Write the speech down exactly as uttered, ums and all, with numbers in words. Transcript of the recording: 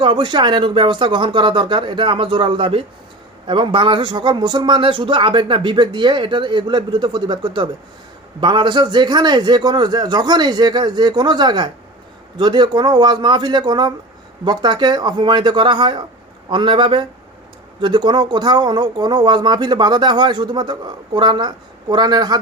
অবশ্যই আইনানুগ ব্যবস্থা গ্রহণ করা দরকার, এটা আমার জোরালো দাবি। এবং বাংলাদেশের সকল মুসলমানের শুধু আবেগ না, বিবেক দিয়ে এটা এগুলোর বিরুদ্ধে প্রতিবাদ করতে হবে। বাংলাদেশের যেখানে যে কোনো যখনই যে যে কোনো জায়গায় যদি কোনো ওয়াজ মাহফিলে কোনো বক্তাকে অপমানিত করা হয় অন্যায়ভাবে, যদি কোনো কোথাও কোনো ওয়াজ মাহফিলে বাধা দেওয়া হয় শুধুমাত্র কোরআন কোরআনের হাদিস।